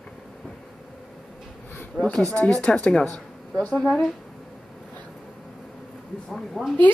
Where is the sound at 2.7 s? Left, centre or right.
Left.